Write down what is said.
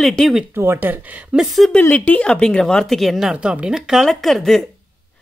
With water. Miscibility அப்படிங்கிற வார்த்தைக்கு என்ன அர்த்தம் அப்படின்னா கலக்கிறது.